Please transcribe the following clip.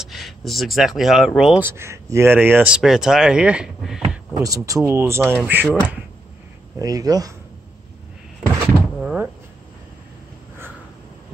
This is exactly how it rolls. You got a spare tire here with some tools, I am sure. There you go. All right.